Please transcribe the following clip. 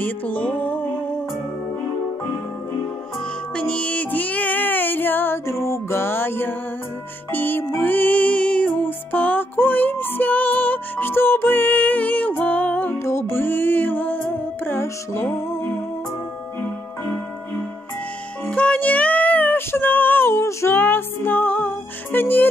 Светло. Неделя другая, и мы успокоимся, что было, то было, прошло. Конечно, ужасно, не.